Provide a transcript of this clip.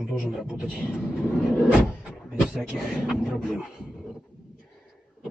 Должен работать без всяких проблем.